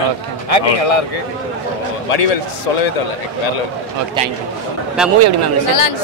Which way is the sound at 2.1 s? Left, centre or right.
Left.